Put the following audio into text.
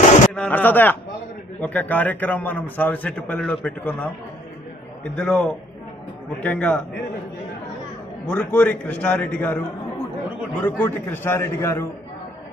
ఒక కార్యక్రమం మనం సావిశెట్టిపల్లిలో పెట్టుకున్నాం. ఇందులో ముఖ్యంగా మురుకూరి కృష్ణారెడ్డి గారు, మురుకూటి కృష్ణారెడ్డి గారు.